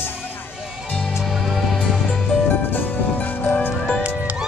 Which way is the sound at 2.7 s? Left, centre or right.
Left.